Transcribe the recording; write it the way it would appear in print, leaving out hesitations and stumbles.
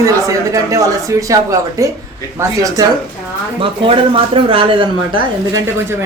తెలుసు, ఎందుకంటే వాళ్ళ స్వీట్ షాప్ కాబట్టి. మా సిస్టర్, మా కోడలు మాత్రం రాలేదన్నమాట, ఎందుకంటే కొంచెం.